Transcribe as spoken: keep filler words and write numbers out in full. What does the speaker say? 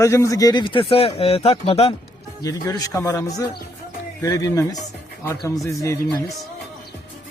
Aracımızı geri vitese e, takmadan geri görüş kameramızı görebilmemiz, arkamızı izleyebilmemiz.